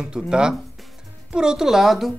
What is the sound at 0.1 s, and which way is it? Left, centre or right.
Speech, centre.